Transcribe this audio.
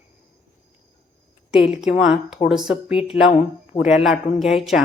तेल किंवा थोडंसं पीठ लावून पुऱ्या लाटून घ्यायच्या.